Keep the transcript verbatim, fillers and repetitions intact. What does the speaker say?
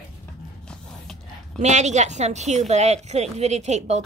Maddie got some too, but I couldn't videotape both.